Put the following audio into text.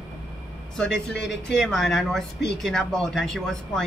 So this lady came on and was speaking about, and she was pointing.